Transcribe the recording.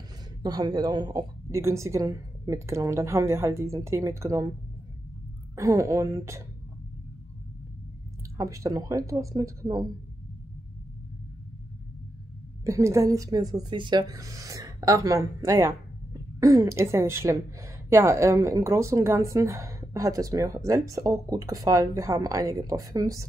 Dann haben wir dann auch die günstigeren mitgenommen. Dann haben wir halt diesen Tee mitgenommen. Und habe ich da noch etwas mitgenommen? Bin mir da nicht mehr so sicher. Ach man, naja, ist ja nicht schlimm. Ja, im Großen und Ganzen hat es mir selbst auch gut gefallen. Wir haben einige Parfüms.